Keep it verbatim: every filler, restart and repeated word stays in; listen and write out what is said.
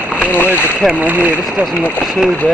I'm gonna leave the camera here. This doesn't look too bad.